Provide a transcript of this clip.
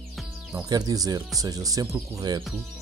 Não quer dizer que seja sempre o correto.